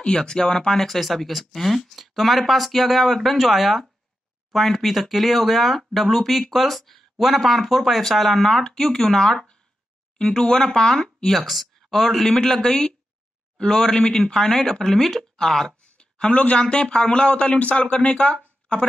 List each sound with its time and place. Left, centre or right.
0.2 s speech: centre
0.8 s speech: centre
11.2 s speech: centre
15.8 s a sound: left
16.5 s a man's voice: left